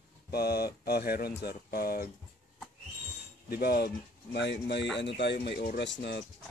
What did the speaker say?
Pa heron, sir, pag 'di ba may ano tayo, may oras na.